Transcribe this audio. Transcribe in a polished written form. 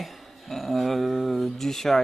Dzisiaj.